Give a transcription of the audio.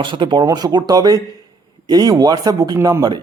সাথে পরামর্শ করতে হবে এই হোয়াটসঅ্যাপ বুকিং নাম্বারে।